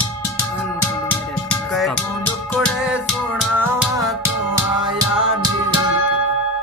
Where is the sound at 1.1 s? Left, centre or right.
Centre.